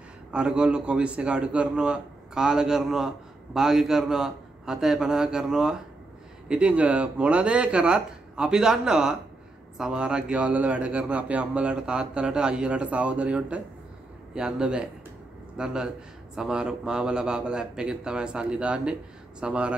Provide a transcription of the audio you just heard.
අරගොල්ලෝ කොමිස් එක අඩු කරනවා, කාලා කරනවා, භාගෙ කරනවා, 7.50 කරනවා. ඉතින් මොන දේ කරත් අපි දන්නවා සමහරක් ගෙවල් වල වැඩ කරන අපේ අම්මලාට තාත්තලාට අයියලාට සහෝදරයන්ට යන්න බෑ. දන්නවද? සමහර මාමලා බාබලා ඇප් එකෙන් තමයි සල්ලි දාන්නේ. සමහර.